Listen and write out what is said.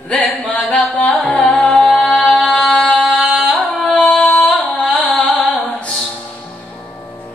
Δεν μ' αγαπάς.